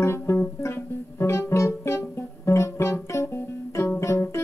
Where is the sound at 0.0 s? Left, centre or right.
Left.